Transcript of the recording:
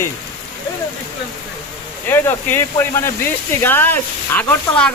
এই তো কি পরিমাণে বৃষ্টি গাছ, আগরতলা।